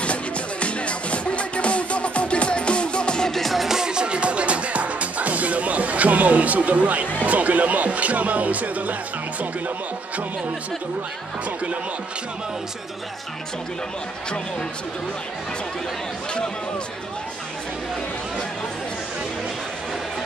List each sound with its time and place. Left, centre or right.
0.0 s music: left
3.3 s music: centre
3.6 s music: centre; by 7.1 s right
7.2 s speech: right